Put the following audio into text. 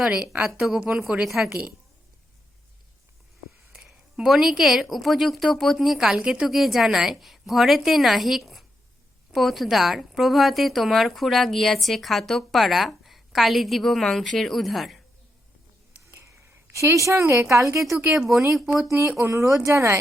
আত্মগোপন করে থাকে। বণিকের উপযুক্ত পত্নী কালকেতুকে জানায়, ঘরেতে নাহিক পোতদার, প্রভাতে তোমার খুড়া গিয়াছে খাতক পাড়া, কালি দিব মাংসের উধার। সেই সঙ্গে কালকেতুকে বণিক পত্নী অনুরোধ জানায়।